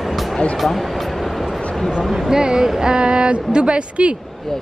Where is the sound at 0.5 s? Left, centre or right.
Centre.